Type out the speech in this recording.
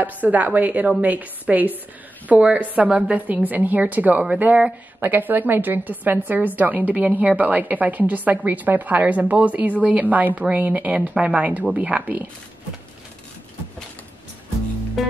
So that way it'll make space for some of the things in here to go over there. Like I feel like my drink dispensers don't need to be in here, but like if I can just like reach my platters and bowls easily, my brain and my mind will be happy.